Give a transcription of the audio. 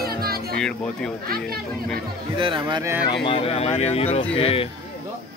भीड़ बहुत ही होती है। तुम भी इधर हमारे यहाँ के हमारे अंकल जी है।